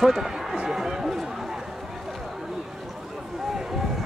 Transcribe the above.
取れたか。